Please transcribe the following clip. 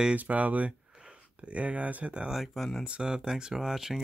Days probably. But yeah, guys, hit that like button and sub. Thanks for watching.